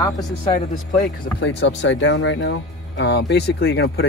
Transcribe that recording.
Opposite side of this plate, because the plate's upside down right now. Basically, you're going to put